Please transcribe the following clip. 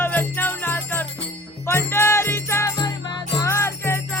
वैष्णव ना करती, पंढरीचा महिमा द्वारकेचा.